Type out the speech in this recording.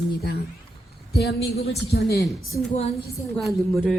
대한민국을 지켜낸 숭고한 희생과 눈물을.